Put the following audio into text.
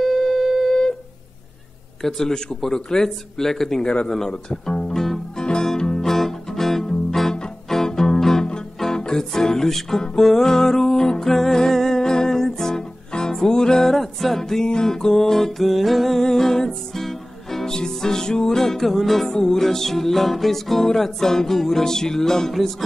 Cățeluș cu părul creț pleacă din Gara de Nord. Cățeluș cu părul creț fură rața din coteț și se jură că nu fură și l-am prins cu rața în gură și l-am prins cu